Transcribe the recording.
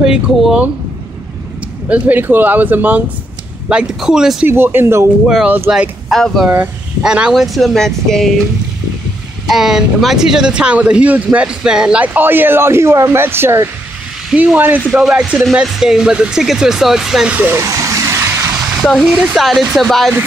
Pretty cool. It was pretty cool. I was amongst like the coolest people in the world, like ever. And I went to the Mets game, and my teacher at the time was a huge Mets fan. Like all year long, he wore a Mets shirt. He wanted to go back to the Mets game, but the tickets were so expensive. So he decided to buy the